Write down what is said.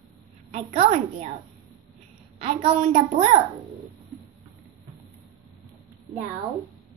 I go in there. I go in the blue. No.